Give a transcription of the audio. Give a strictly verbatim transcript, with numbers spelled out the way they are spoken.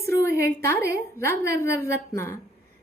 ಹೆಸರು ಹೇಳ್ತಾರೆ ರ ರ ರ ರತ್ನ.